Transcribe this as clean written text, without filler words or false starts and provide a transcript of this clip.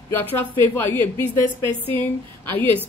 You attract favor. Are you a business person? Are you a